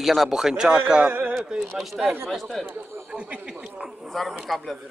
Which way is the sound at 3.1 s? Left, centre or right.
Right.